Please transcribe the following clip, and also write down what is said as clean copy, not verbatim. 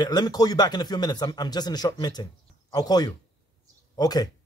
Let me call you back in a few minutes. I'm just in a short meeting. I'll call you. Okay.